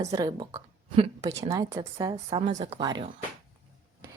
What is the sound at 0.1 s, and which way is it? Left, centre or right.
A woman's voice, centre.